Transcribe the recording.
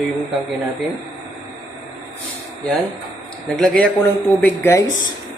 Yung tangke natin. Yan. Naglagay ako ng tubig, guys.